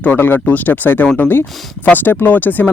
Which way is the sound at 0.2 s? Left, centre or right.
Left.